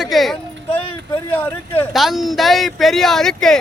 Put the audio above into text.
தந்தை பெரியாருக்கு. தந்தை பெரியாருக்கு.